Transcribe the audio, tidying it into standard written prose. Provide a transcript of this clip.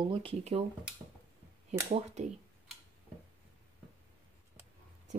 Aqui que eu recortei. Se